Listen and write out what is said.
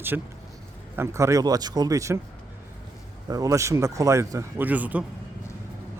İçin hem karayolu açık olduğu için ulaşım da kolaydı, ucuzdu.